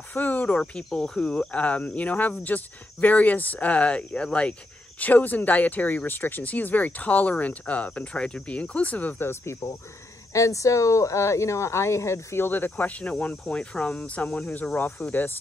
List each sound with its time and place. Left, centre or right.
0.1 s a sound: left
0.6 s speech: centre; by 9.3 s left
9.3 s speech: left
10.3 s speech: left
12.4 s speech: left